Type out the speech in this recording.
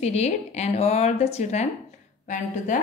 Period and all the children went to the